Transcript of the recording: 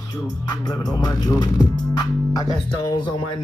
Blame it on my jewelry. I got stones on my.